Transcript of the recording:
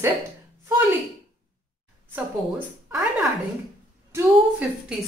It fully. Suppose I'm adding 256.